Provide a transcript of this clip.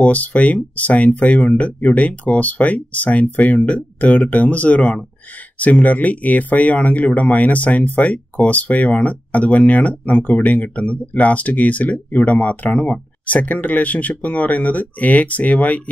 Cos ഫൈയും sign five ഉണ്ട്, ഇവിടെയും cos phi sine phi ഉണ്ട്. തേർഡ് ടേം 0 ആണ്. സിമിലർലി A5 ആണെങ്കിൽ ഇവിടെ minus sine phi cos phi ആണ്. അത് തന്നെയാണ് നമുക്ക് ഇവിടെയും കിട്ടുന്നത്. ലാസ്റ്റ് കേസിൽ ഇവിടെ മാത്രമാണ് 1. സെക്കൻഡ് റിലേഷൻഷിപ്പ് എന്ന് പറയുന്നത് AX AY.